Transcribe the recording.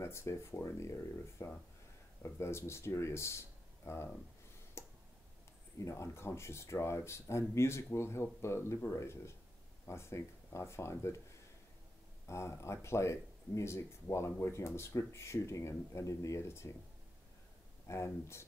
That's therefore in the area of those mysterious, unconscious drives. And music will help liberate it, I think. I find that I play music while I'm working on the script, shooting, and in the editing. And